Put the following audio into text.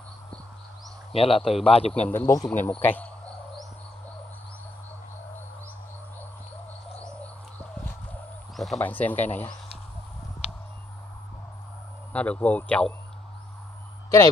Nghĩa là từ 30.000 đến 40.000 một cây. Rồi các bạn xem cây này nha. Nó được vô chậu. Cái này.